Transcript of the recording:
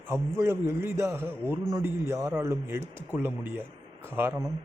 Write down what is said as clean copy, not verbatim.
அவ்வளவு எளிதாக ஒரு நொடியில் யாராலும் எடுத்துக்கொள்ள முடியாது. காரணம்.